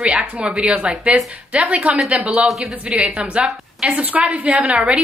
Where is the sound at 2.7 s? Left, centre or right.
Right.